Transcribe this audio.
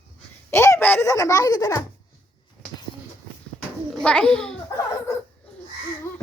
এই বাইরে দে না, বাইরে দে না।